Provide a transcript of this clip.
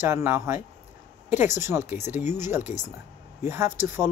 না হয়, এটা এক্সেপশনাল কেস, এটা ইউজুয়াল কেস না। You have to follow.